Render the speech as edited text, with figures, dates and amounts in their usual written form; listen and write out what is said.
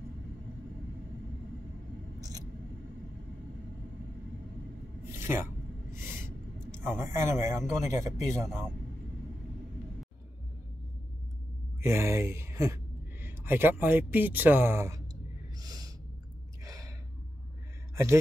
Yeah. Anyway, I'm gonna get a pizza now. Yay. I got my pizza. I did.